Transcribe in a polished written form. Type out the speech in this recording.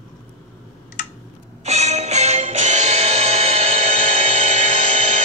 (no speech)